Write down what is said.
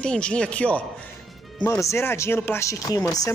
Nintendinho aqui, ó. Mano, zeradinha no plastiquinho, mano. Cê é